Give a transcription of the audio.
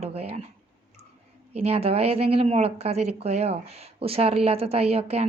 നടുകയാണ്. ഇനി അഥവാ ഏതെങ്കിലും മുളക്കാതിരിക്കുകയോ ഉഷാറില്ലാത്ത തൈയൊക്കെ.